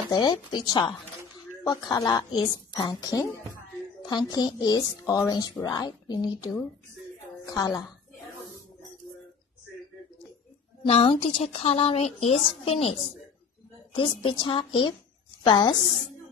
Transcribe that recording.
The picture. What color is pumpkin? Pumpkin is orange, right? We need to color. Now teacher coloring is finished. This picture is bus.